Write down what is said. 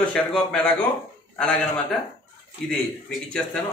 శఠగోపం ఎలాగో అలాగనమాట. ఇది మీకు ఇచ్చేస్తాను.